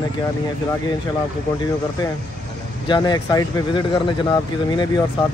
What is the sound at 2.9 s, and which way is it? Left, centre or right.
Speech, centre.